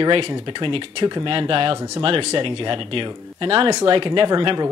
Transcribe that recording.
Configurations between the two command dials and some other settings you had to do. And honestly, I could never remember.